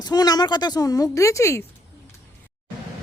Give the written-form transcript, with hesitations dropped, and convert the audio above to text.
শোন আমার কথা শোন, মুখ ধুয়েছিস?